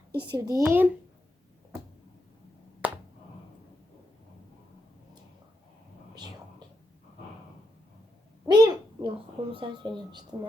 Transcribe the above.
En sevdiğim bir şey yok ki. Benim yok, onu sen söylemiştin.